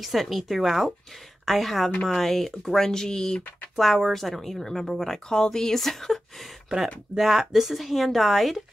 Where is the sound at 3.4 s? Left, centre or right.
Left.